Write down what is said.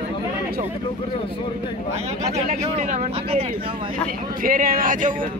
अकेला की वीडियो ना बन फिर आ जाओ।